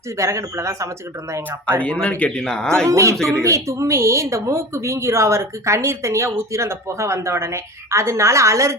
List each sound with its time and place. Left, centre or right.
0.2 s speech: right
1.8 s speech: centre
2.8 s speech: right